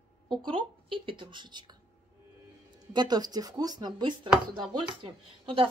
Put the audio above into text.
Укроп и петрушечка. Готовьте вкусно, быстро, с удовольствием. Ну да,